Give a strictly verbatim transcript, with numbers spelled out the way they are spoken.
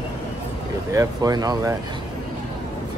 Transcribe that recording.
We at the airport and all that.